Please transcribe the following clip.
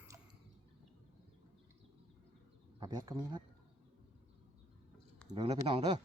ปลาเบ็ดก็มีครับ เบิ่งเด้อพี่น้องเด้อ